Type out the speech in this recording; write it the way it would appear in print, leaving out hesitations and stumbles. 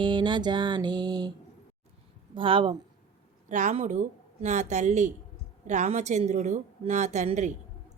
న జానే. భావం: రాముడు నా తల్లి, రామచంద్రుడు నా తండ్రి.